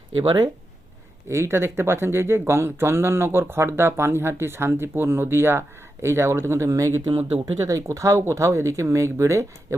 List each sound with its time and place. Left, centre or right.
1.3 s speech: right